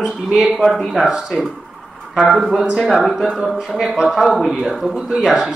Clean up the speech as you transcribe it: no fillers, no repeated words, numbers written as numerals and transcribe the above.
দিনের পর দিন আসছেন, ঠাকুর বলছেন আমি তো তোর সঙ্গে কথাও বলি না, তবু তুই আসিস।